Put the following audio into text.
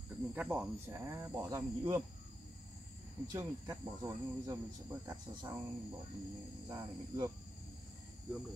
Mình cắt bỏ mình sẽ bỏ ra mình ươm. Hôm trước mình cắt bỏ rồi nhưng bây giờ mình sẽ cắt làm sao mình bỏ mình ra để mình ươm. Ươm để.